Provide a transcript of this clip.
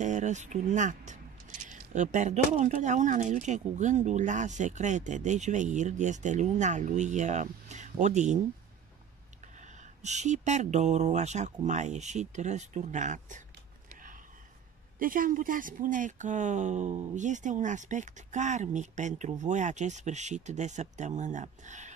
Răsturnat. Perdoro întotdeauna ne duce cu gândul la secrete, deci Veird este luna lui Odin și Perdoro, așa cum a ieșit, răsturnat. Deci am putea spune că este un aspect karmic pentru voi acest sfârșit de săptămână.